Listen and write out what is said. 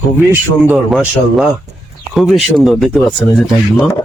খুবই সুন্দর মাশাআল্লাহ, খুবই সুন্দর। দেখতে পাচ্ছেন এই যে টাইলগুলো।